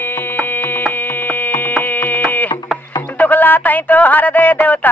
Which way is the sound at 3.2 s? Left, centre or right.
Left.